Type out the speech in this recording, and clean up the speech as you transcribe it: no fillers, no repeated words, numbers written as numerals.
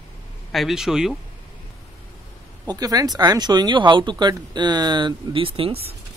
I will show you. Okay friends, I am showing you how to cut these things.